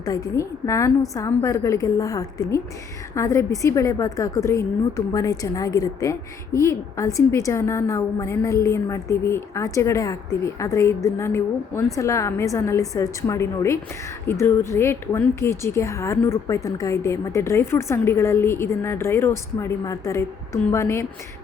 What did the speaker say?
ಇದ್ದೀನಿ. ನಾನು ಸಾಂಬಾರುಗಳಿಗೆಲ್ಲ ಹಾಕ್ತೀನಿ, ಆದರೆ ಬಿಸಿಬೇಳೆಬಾತ್ಗೆ ಹಾಕಿದ್ರೆ ಇನ್ನೂ ತುಂಬಾ ಚೆನ್ನಾಗಿರುತ್ತೆ. ಈ ಹಲಸಿನ ಬೀಜನ ನಾವು ಮನೆಯಲ್ಲಿ ಏನು ಮಾಡ್ತೀವಿ, ಆಚೆಗಡೆ ಹಾಕ್ತೀವಿ. ಆದರೆ ಇದನ್ನು ನೀವು ಒಂದು ಸಲ ಅಮೆಜಾನ್ನಲ್ಲಿ ಸರ್ಚ್ ಮಾಡಿ ನೋಡಿ. ಇದ್ರ ರೇಟ್ 1 kgಗೆ 600 ರೂಪಾಯಿ ತನಕ ಇದೆ. ಮತ್ತು ಡ್ರೈ ಫ್ರೂಟ್ಸ್ ಅಂಗಡಿಗಳಲ್ಲಿ ಇದನ್ನು ಡ್ರೈ ರೋಸ್ಟ್ ಮಾಡಿ ಮಾರ್ತಾರೆ. ತುಂಬಾ.